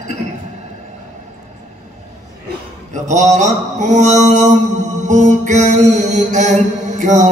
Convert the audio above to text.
اقرأ وربك الأكرم.